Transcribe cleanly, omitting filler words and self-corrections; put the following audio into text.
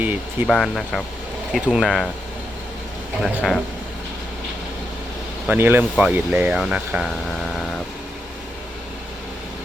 ที่บ้านนะครับ ที่ทุ่งนา นะครับ วันนี้เริ่มก่ออิฐแล้วนะครับ